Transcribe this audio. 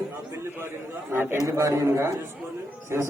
నా పెళ్లి భార్యగా నా పెళ్లి భార్యగా చేసుకొని.